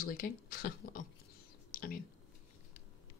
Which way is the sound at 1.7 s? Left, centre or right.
Left.